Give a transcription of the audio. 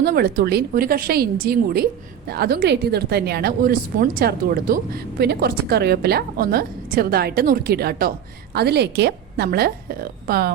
വെളുത്തുള്ളിയും ഒരു കഷ്ണം ഇഞ്ചിയും കൂടി അതും ഗ്രേറ്റ് ചെയ്തെടുത്ത് തന്നെയാണ് 1 സ്പൂൺ ചേർത്ത് കൊടുത്തു. പിന്നെ കുറച്ച് കറിവേപ്പില ഒന്ന് ചെറുതായിട്ട് നുറുക്കിയിടുക കേട്ടോ. അതിലേക്ക് നമ്മൾ